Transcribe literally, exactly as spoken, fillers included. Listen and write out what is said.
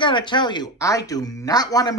Gotta tell you, I do not want to